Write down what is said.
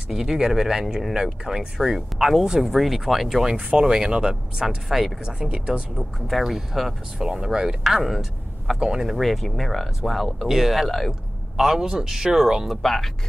You do get a bit of engine note coming through. I'm also really quite enjoying following another Santa Fe because I think it does look very purposeful on the road, and I've got one in the rearview mirror as well. Oh, hello. I wasn't sure on the back.